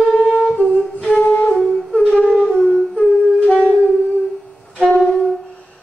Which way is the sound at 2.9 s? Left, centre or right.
Left.